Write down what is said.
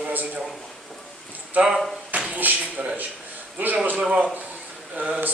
Перевезенням та інші речі. Дуже важлива.